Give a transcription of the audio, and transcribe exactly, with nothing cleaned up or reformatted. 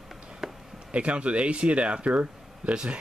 It comes with A C adapter. There's a